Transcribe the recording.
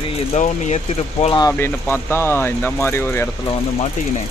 ஏதோ ஒன்று ஏற்றிட்டு போகலாம் அப்படின்னு பார்த்தா இந்த மாதிரி ஒரு இடத்துல வந்து மாட்டிக்கினேன்.